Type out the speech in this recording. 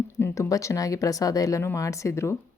ತುಂಬ ಚೆನ್ನಾಗಿ ಪ್ರಸಾದ ಎಲ್ಲನೂ ಮಾಡಿಸಿದ್ರು.